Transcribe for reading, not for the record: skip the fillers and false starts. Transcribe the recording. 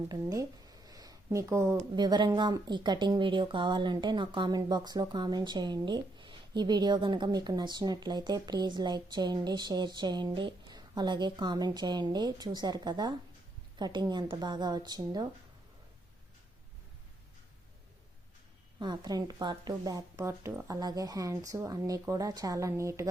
ఉంటుంది. మీకు వివరంగా ఈ కటింగ్ వీడియో కావాలంటే నా కామెంట్ బాక్స్లో కామెంట్ చేయండి. ఈ వీడియో కనుక మీకు నచ్చినట్లయితే ప్లీజ్ లైక్ చేయండి, షేర్ చేయండి, అలాగే కామెంట్ చేయండి. చూశారు కదా కటింగ్ ఎంత బాగా వచ్చిందో. Front part, back part, అలాగే హ్యాండ్స్ అన్నీ కూడా చాలా నీట్గా.